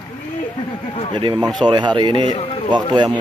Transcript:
Jadi memang sore hari ini waktu yang